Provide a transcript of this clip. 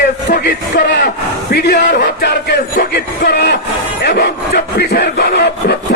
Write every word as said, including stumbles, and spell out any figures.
স্থগিত করা, বিডিআর হত্যারকে স্থগিত করা এবং চব্বিশের গণ।